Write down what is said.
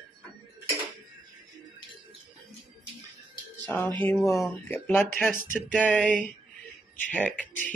So he will get blood tests today, check.